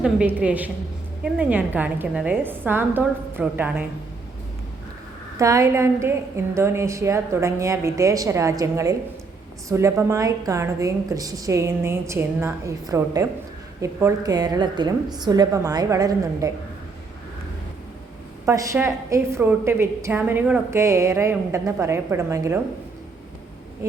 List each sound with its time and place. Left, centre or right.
0.0 s a woman's voice: centre
5.4 s a woman's voice: centre
18.4 s a woman's voice: centre